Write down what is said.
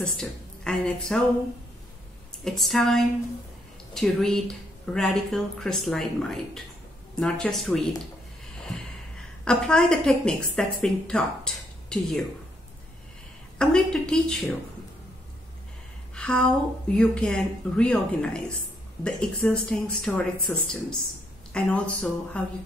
System. And if so, it's time to read Radical Crystalline Mind. Not just read. Apply the techniques that's been taught to you. I'm going to teach you how you can reorganize the existing storage systems and also how you